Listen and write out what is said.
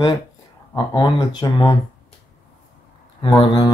A onda ćemo Gordana.